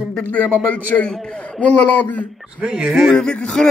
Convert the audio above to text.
بالله ما عملت شيء والله العظيم. شنو هي؟ هو هذاك.